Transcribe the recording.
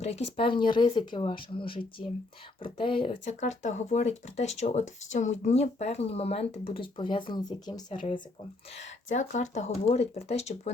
Про якісь певні ризики у вашому житті. Ця карта говорить про те, що от в цьому дні певні моменти будуть пов'язані з якимось ризиком. Ця карта говорить про те, щоб ви